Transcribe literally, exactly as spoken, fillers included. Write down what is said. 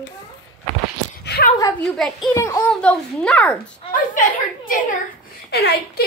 How have you been eating all those nerds? I fed her dinner, and I